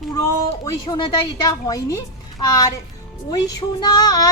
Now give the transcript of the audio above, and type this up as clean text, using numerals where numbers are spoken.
পুরো ওই সোনাটা এটা হয়নি। আর ওই সোনা।